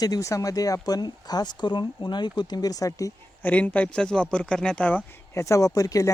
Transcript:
दिवसामध्ये आपण खास करून उन्हाळी कोथिंबीरसाठी रेन पाईपचाच वापर करण्यात यावा. ह्याचा वापर केल्या.